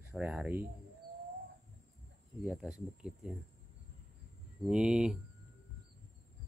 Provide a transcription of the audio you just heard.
Sore hari di atas bukitnya. Ini.